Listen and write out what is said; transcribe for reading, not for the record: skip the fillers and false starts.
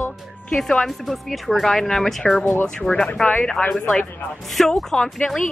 Okay, so I'm supposed to be a tour guide and I'm a terrible tour guide. I was like so confidently